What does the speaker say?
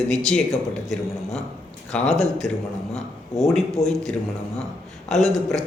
நிச்சயிக்கப்பட்ட திருமணமா, காதல் திருமணமா, ஓடிப்போய் திருமணமா, அல்லது